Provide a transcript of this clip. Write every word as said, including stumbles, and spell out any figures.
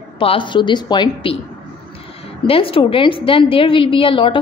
pass through this point P. Then students, then there will be a lot of